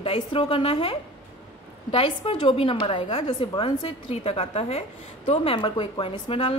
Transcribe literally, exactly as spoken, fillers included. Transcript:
Dice throw करना है। Dice पर जो भी नंबर आएगा, जैसे वन से थ्री तक आता है तो मेंबर को एक कॉइन इसमें डालना।